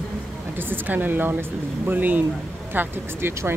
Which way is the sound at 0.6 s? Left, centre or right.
Right.